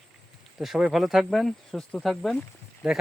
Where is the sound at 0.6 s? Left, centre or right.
Centre.